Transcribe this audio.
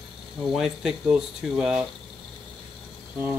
My wife picked those two out.